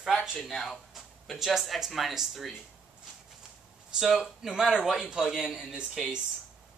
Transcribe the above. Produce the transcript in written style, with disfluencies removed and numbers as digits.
Fraction now, but just x minus 3. So no matter what you plug in, in this case,